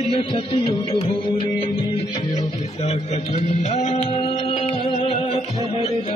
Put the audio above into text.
न सतयुग होने में शिव पिता का झंडा।